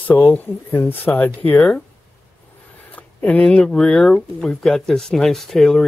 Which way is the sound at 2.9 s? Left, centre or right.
Centre.